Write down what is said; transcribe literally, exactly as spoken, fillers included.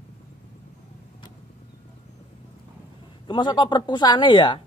Ki mosok kok perpusane ya?